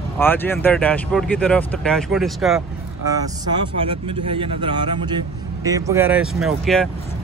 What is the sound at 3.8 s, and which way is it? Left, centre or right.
Speech, centre.